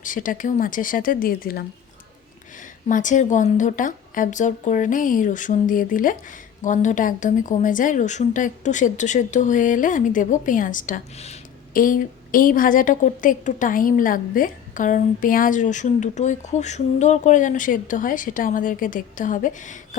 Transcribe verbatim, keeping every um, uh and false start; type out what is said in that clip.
সেটাকেও মাছের সাথে দিয়ে দিলাম। মাছের গন্ধটা অ্যাবজর্ব করে নেয় এই রসুন দিয়ে দিলে গন্ধটা একদমই কমে যায়। রসুনটা একটু সেদ্ধ সেদ্ধ হয়ে এলে আমি দেবো পেঁয়াজটা। এই এই ভাজাটা করতে একটু টাইম লাগবে, কারণ পেঁয়াজ রসুন দুটোই খুব সুন্দর করে যেন সেদ্ধ হয় সেটা আমাদেরকে দেখতে হবে।